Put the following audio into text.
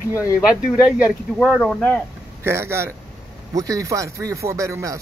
If I do that, you got to keep the word on that. Okay, I got it. What can you find? A 3 or 4 bedroom house.